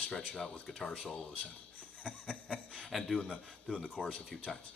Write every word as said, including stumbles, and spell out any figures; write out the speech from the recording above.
Stretch it out with guitar solos and and doing the doing the chorus a few times.